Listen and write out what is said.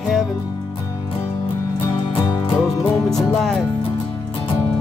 Heaven, those moments in life.